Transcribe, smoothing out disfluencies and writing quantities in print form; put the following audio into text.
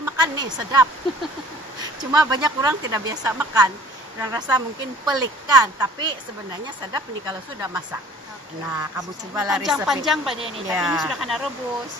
Makan ni sedap. Cuma banyak orang tidak biasa makan. Dorang rasa mungkin pelik kan, tapi sebenarnya sedap ni kalau sudah masak. Okey. Nah, kamu cubalah resepi. Panjang-panjang bah dia ni, tapi ini sudah kena rebus.